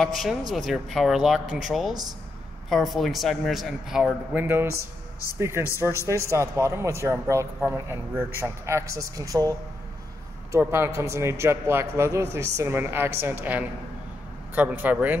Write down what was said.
Options with your power lock controls, power folding side mirrors and powered windows, speaker and storage space down at the bottom with your umbrella compartment and rear trunk access control. Door panel comes in a jet black leather with a cinnamon accent and carbon fiber.